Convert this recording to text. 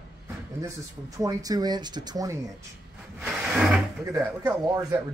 And this is from 22 inch to 20 inch. Look at that. Look how large that